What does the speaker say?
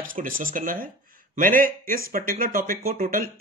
को डिस्कस करना है। मैंने इस पर्टिकुलर टॉपिक को टोटल